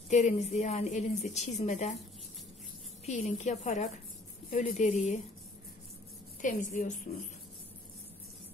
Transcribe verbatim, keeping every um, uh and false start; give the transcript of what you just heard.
Derinizi, yani elinizi çizmeden peeling yaparak ölü deriyi temizliyorsunuz.